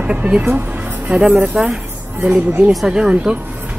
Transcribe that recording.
Begitu, ada mereka beli begini saja untuk.